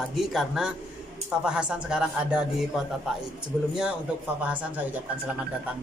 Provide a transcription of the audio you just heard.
Lagi karena Fafa Hasan sekarang ada di Kota Taif. Sebelumnya untuk Fafa Hasan saya ucapkan selamat datang.